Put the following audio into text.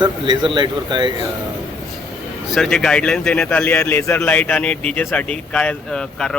Sir, laser लाईटवर काय? Sir, जे guidelines देण्यात आली आहे लेझर लाईट आणि डीजेसाठी, काय कारवाई?